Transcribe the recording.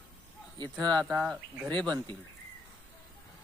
इथं आता घरे बनतील.